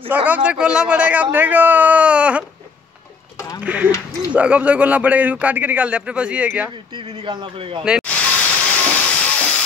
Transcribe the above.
सौकम से खोलना पड़ेगा अपने को, सौकम से खोलना पड़ेगा। इसको काट के निकाल दे। अपने पास ये है क्या? टीवी निकालना पड़ेगा। नहीं।